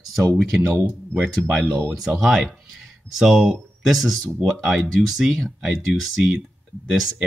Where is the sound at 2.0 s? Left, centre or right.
Centre.